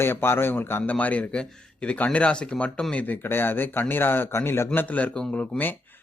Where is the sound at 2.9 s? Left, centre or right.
Left.